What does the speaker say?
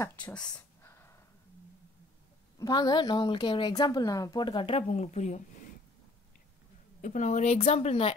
Structures. வாங்க, நான் உங்களுக்கு ஒரு எக்ஸாம்பிள் நான் போட்டு காட்டுறேன், அப்போ உங்களுக்கு புரியும். இப்போ நான் ஒரு எக்ஸாம்பிள் நான்